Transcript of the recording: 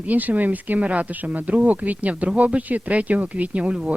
Іншими міськими ратушами: 2 квітня в Дрогобичі, 3 квітня у Львові.